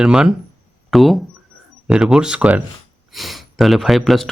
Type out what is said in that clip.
মান 2 এর উপর স্কোয়ার। তাহলে 5 প্লাস।